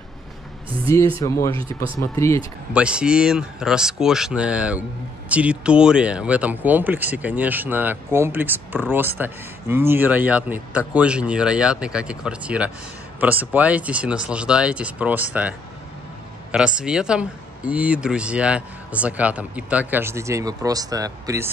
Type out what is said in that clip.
Здесь вы можете посмотреть бассейн, роскошная территория в этом комплексе. Конечно, комплекс просто невероятный, такой же невероятный, как и квартира. Просыпаетесь и наслаждаетесь просто рассветом и, друзья, закатом. И так каждый день вы просто